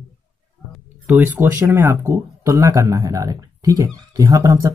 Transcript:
तो इस क्वेश्चन में आपको तुलना करना है डायरेक्ट, ठीक है। तो यहाँ पर हम सब